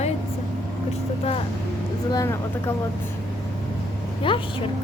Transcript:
Короче, тут зелена отака от ящерка.